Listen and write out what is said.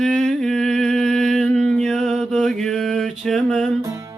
Dünyada göçemem.